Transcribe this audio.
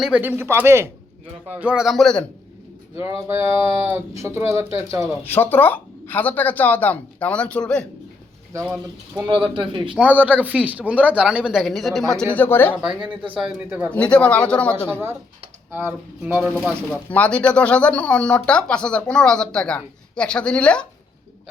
নিবে, ডিম কি পাবে? জোড়া পাবে। জোড়া দাম বলে দেন। জোড়া ভাইয়া 17,000 টাকা চাওয়া দাম। 17,000 টাকা চাওয়া দাম, দামাদাম চলবে? যেমন 15,000 টাকা ফিক্সড। 15,000 টাকা ফিক্সড। বন্ধুরা যারা নেবেন দেখেন, নিজের ডিম বাচ্চা নিজে করে। ভাঙ্গে নিতে চাই নিতে পারবো। নিতে পারবো আলোচনার মাধ্যমে। 10,000 আর নর হলো 5,000। মাদিটা 10,000, নটটা 5,000, 15,000 টাকা। একসাথে নিলে?